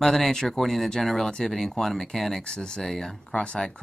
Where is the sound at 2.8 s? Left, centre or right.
Centre.